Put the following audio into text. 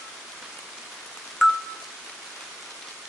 (no speech)